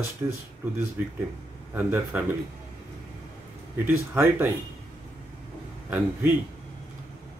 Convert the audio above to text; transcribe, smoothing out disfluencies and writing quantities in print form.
Justice to this victim and their family. It is high time, and we